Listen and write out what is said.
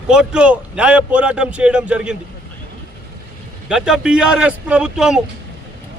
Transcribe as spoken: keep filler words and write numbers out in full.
కోర్టులో న్యాయ పోరాటం చేయడం జరిగింది. గత బీఆర్ఎస్ ప్రభుత్వము.